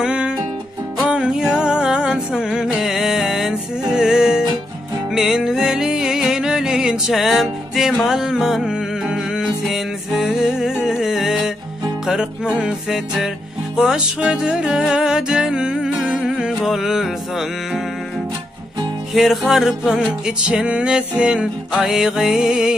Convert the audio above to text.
Oňýansyň mensiz. Men welin ölinçäm dem alman sensiz. 40 000 setir goşgy döreden bolsam, her harpyň içinde sen aýgy.